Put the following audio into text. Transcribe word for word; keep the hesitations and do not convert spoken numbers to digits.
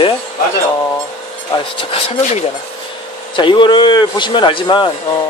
맞아요. 어, 아, 잠깐 설명 중이잖아. 자, 이거를 보시면 알지만 어,